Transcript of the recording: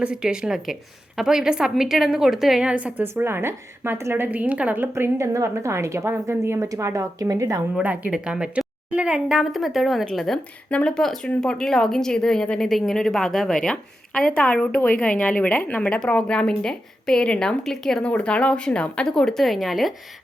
സിറ്റുവേഷനിലൊക്കെ. അപ്പോൾ ഇവിടെ സബ്മിറ്റഡ് എന്ന് കൊടുത്തു കഴിഞ്ഞാൽ അത് സക്സസ്ഫുൾ ആണ്. മാത്രമല്ല, ഇവിടെ ഗ്രീൻ കളറിൽ പ്രിന്റ് എന്ന് പറഞ്ഞ് കാണിക്കും. അപ്പോൾ നമുക്ക് എന്ത് ചെയ്യാൻ പറ്റും? ആ ഡോക്യുമെൻറ്റ് ഡൗൺലോഡ് ആക്കി എടുക്കാൻ പറ്റും. ഇതിൽ രണ്ടാമത്തെ മെത്തേഡ് വന്നിട്ടുള്ളത്, നമ്മളിപ്പോൾ സ്റ്റുഡൻറ്റ് പോർട്ടലിൽ ലോഗിൻ ചെയ്ത് കഴിഞ്ഞാൽ തന്നെ ഇത് ഇങ്ങനെ ഒരു ഭാഗം വരിക. അത് താഴോട്ട് പോയി കഴിഞ്ഞാൽ ഇവിടെ നമ്മുടെ പ്രോഗ്രാമിന്റെ പേരുണ്ടാവും, ക്ലിക്ക് ചെയ്തെന്ന് കൊടുക്കാനുള്ള ഓപ്ഷൻ ഉണ്ടാവും. അത് കൊടുത്തു കഴിഞ്ഞാൽ